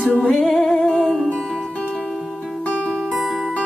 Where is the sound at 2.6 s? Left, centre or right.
Left.